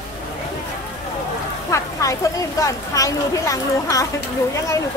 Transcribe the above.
ผัดขายคนอื่นก่อนขายหนูที่หลังหนูหาหนูยังไงหนู